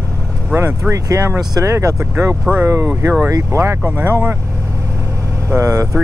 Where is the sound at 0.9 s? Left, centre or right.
Right.